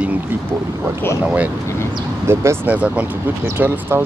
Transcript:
People watu wana wed. The best naweza contribute ni 12,000.